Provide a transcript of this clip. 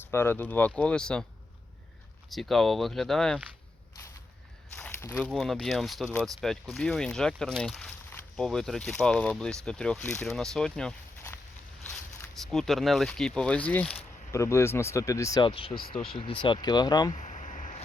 Спереду два колеса. Цікаво виглядає. Двигун об'ємом 125 кубів, інжекторний. По витраті палива близько 3 літрів на сотню. Скутер нелегкий по вазі, приблизно 150-160 кг.